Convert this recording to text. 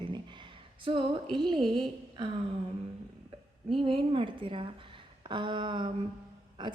So ಇಲ್ಲಿ ನೀವೇನು ಮಾಡ್ತೀರಾ?